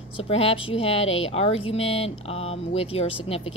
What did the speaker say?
So perhaps you had an argument with your significant